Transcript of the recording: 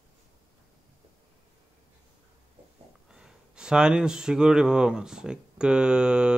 Sign in security performance එක.